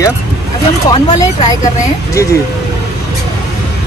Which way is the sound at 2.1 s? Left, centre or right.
Centre.